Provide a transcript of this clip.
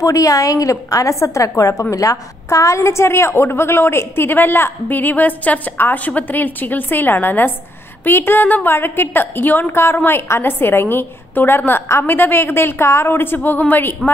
പൊടിയായെങ്കിലും അനസ് അത്ര കുഴപ്പമില്ല. കാലിന് ചെറിയ ഒടിവുകളോടെ തിരുവല്ല ബിലീവേഴ്സ് ചർച്ച് ആശുപത്രിയിൽ ചികിത്സയിലാണ് അനസ്. വീട്ടിൽ നിന്നും വഴക്കിട്ട് ഇയോൺ കാറുമായി അനസ് ഇറങ്ങി. തുടർന്ന് അമിത വേഗതയിൽ കാർ ഓടിച്ചു പോകും വഴി.